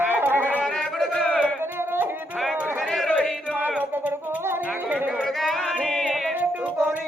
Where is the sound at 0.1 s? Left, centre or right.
Right.